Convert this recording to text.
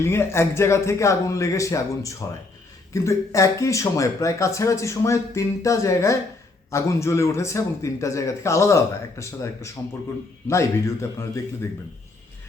বিল্ডিংয়ে এক জায়গা থেকে আগুন লেগে সে আগুন ছড়ায়, কিন্তু একই সময়ে প্রায় কাছাকাছি সময়ে তিনটা জায়গায় আগুন জ্বলে উঠেছে এবং তিনটা জায়গা থেকে আলাদা আলাদা, একটার সাথে একটা সম্পর্ক নাই। ভিডিওতে আপনারা দেখলে দেখবেন।